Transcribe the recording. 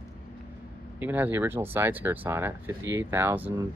Even has the original side skirts on it, 58,000.